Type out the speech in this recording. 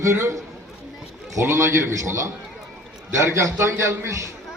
Öbürü koluna girmiş olan dergahtan gelmiş.